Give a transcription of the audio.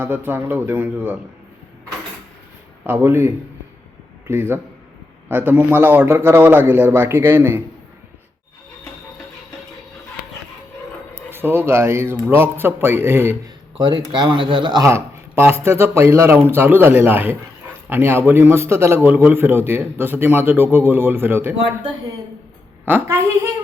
आता चांगलं होते म्हणजे झालं. अबोली, प्लीज हा. आता मग मला ऑर्डर करावं लागेल यार, बाकी काही नाही. सो गाईज, ब्लॉगचं हे खरे काय म्हणायचं याला, हा पास्त्याचा पहिला राऊंड चालू झालेला आहे आणि अबोली मस्त त्याला गोल गोल फिरवते, जसं ती माझं डोकं गोल गोल फिरवते. What the hell? हा. काहीही.